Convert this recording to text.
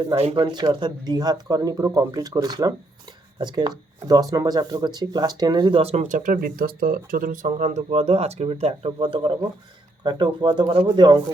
9.3 অর্থাৎ দ্বিঘাতকরণী পুরো কমপ্লিট করেছিলাম। আজকে 10 নম্বর চ্যাপ্টার করছি, ক্লাস 10-এরই 10 নম্বর চ্যাপ্টার বৃত্তস্থ চতুর্ভুজ সংক্রান্ত উপপাদ্য। আজকের ভিডিওতে একটা উপপাদ্য করাবো, কয়েকটা উপপাদ্য করাবো, দিয়ে অঙ্ক।